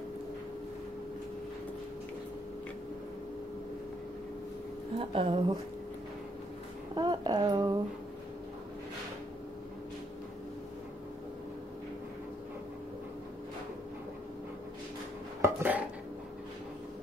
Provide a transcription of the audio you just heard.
Uh-oh. Uh-oh.